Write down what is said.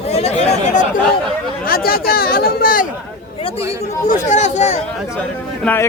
আচ্ছা আচ্ছা আলম ভাই, এটা কি কোনো পুরস্কার আছে? না।